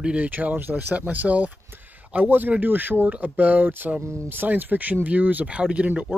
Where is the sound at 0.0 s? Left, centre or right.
Right.